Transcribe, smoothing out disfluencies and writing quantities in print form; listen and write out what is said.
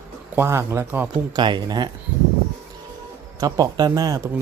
กว้างแล้วก็พุ่งไกลนะฮะ กระเปาะด้านหน้าตรง